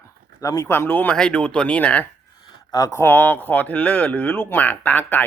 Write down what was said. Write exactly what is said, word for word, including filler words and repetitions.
เรามีความรู้มาให้ดูตัวนี้นะ เอ่อคอคอเทเลอร์หรือลูกหมากตาไก่